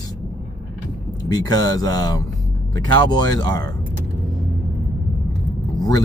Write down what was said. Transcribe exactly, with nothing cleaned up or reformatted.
Because um, the Cowboys are really